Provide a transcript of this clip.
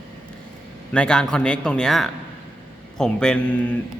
ในการ connect ตรงเนี้ยผมเป็น